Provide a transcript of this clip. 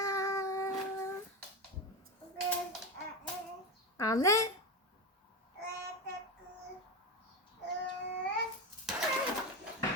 안 해?